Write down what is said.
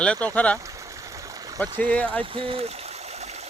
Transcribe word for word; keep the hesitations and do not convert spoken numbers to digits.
હાલે તો ખરા. પછી અહીંથી.